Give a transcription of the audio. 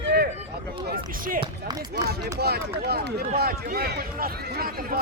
Не спіши! Влад, не бачу, Влад, не бачу. Я маю хоч раз кричати, Влад.